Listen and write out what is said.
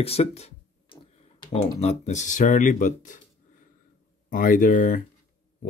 Fix it. Well, not necessarily, but either.